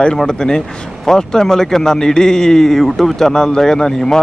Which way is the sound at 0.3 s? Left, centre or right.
Centre.